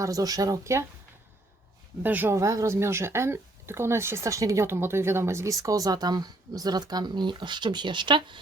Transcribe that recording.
Bardzo szerokie, beżowe w rozmiarze M, tylko one się strasznie gniotą, bo to wiadomo jest wiskoza tam z dodatkami, z czymś jeszcze.